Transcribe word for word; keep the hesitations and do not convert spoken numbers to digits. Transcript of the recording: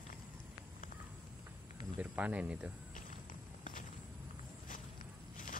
Hampir panen itu.